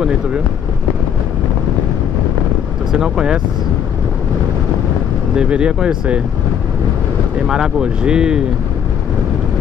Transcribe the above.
Bonito, viu? Se você não conhece, deveria conhecer. Tem Maragogi.